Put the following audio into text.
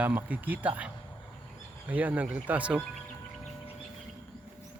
Makikita. Ayan, hanggang taas oh.